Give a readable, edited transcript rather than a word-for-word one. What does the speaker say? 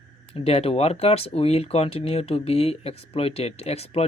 That workers will continue to be exploited.